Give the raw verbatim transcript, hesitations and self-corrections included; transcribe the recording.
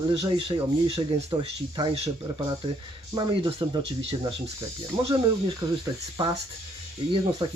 Lżejszej, o mniejszej gęstości, tańsze preparaty. Mamy je dostępne oczywiście w naszym sklepie. Możemy również korzystać z past. Jedną z takich